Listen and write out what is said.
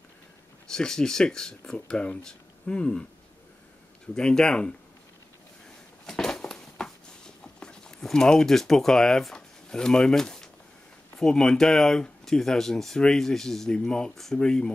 66 foot-pounds. So we're going down. Look at my oldest book I have at the moment. Ford Mondeo 2003. This is the Mark III.